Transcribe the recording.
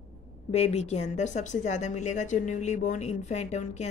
Baby के अंदर सबसे ज़्यादा मिलेगा, जो newly born infant है उनके।